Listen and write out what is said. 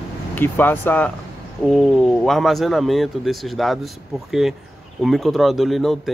que faça o armazenamento desses dados, porque o microcontrolador ele não tem.